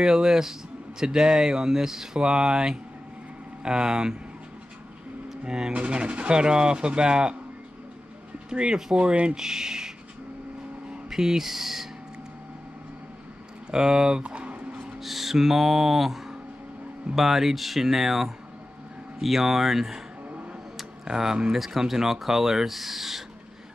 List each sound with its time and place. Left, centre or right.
0.0 s speech: centre
5.7 s speech: right
8.5 s speech: centre
8.9 s speech: right
9.4 s speech: centre
11.1 s speech: centre
13.7 s speech: centre
14.2 s a sound: right
15.0 s speech: centre
20.7 s tick-tock: centre
21.5 s speech: centre